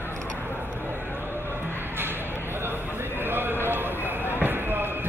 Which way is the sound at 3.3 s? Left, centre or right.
Right.